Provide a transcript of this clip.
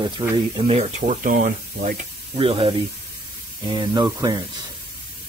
Three, and they are torqued on like real heavy and no clearance.